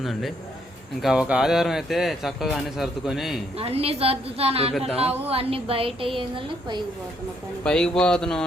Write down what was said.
ఉందండి. ఇంకా ఒక ఆదివారం అయితే చక్కగా అన్ని సర్దుకొని అన్ని సర్దుతాను అంటున్నావు, అన్ని బయట వేయగలను, పైకి పోతున్నావు పని. పైకి పోతున్నావు.